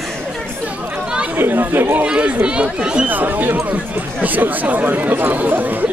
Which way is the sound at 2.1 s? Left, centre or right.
Right.